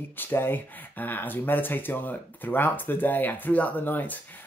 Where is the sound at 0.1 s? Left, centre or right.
Left.